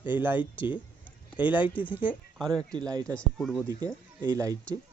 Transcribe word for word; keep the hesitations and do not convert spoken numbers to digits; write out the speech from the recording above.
এই লাইটটি এই লাইটটি থেকে আরও একটি লাইট আছে পূর্ব দিকে, এই লাইটটি।